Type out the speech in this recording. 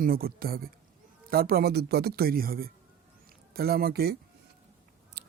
করতে হবে, তারপর আমাদের উৎপাদক তৈরি হবে। তাহলে আমাকে